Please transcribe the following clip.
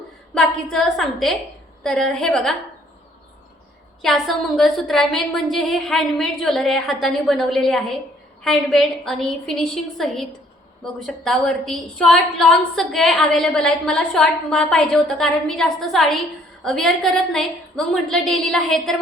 बाकीचं सांगते. तर हे बघा, हे असं मंगळसूत्र आहे. मेन म्हणजे हे हँडमेड ज्वेलरी आहे, हाताने बनवलेले आहे, हँडमेड आणि फिनिशिंग सहित. बघू शकता, वरती शॉर्ट, लॉंग सगळे अवेलेबल आहेत. मला शॉर्ट पाहिजे होतं, कारण मी जास्त साडी वेअर करत नाही. मग म्हटलं डेलीला हे तर.